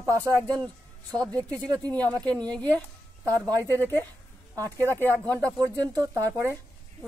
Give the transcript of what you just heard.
পাশে একজন সৎ ব্যক্তি ছিল, তিনি আমাকে নিয়ে গিয়ে তার বাড়িতে রেখে আটকে রাখে 1 ঘন্টা পর্যন্ত। তারপরে।